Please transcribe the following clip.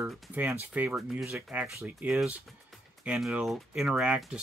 Fans' favorite music actually is, and it'll interact to